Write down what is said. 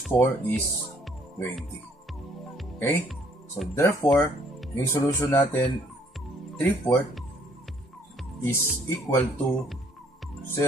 4 is 20. Okay? So, therefore, yung solution natin, 3/4 is equal to